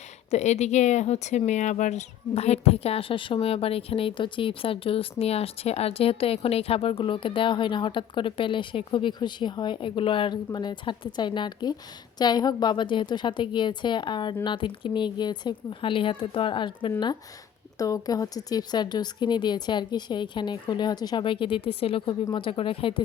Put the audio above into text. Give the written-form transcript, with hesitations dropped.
তো এদিকে হচ্ছে মেয়ে আবার বাহির থেকে আসার সময় আবার এখানেই তো চিপস আর জুস নিয়ে আসছে। আর যেহেতু এখন এই খাবারগুলোকে দেওয়া হয় না, হঠাৎ করে পেলে সে খুবই খুশি হয়, এগুলো আর মানে ছাড়তে চায় না আর কি। যাই হোক, বাবা যেহেতু সাথে গিয়েছে আর নাতিনকে নিয়ে গিয়েছে, খালি হাতে তো আর আসবেন না, তো ওকে হচ্ছে চিপস আর জুস কিনে দিয়েছে আর কি। সে এইখানে খুলে হচ্ছে সবাইকে দিতেছিল, খুবই মজা করে খাইতে।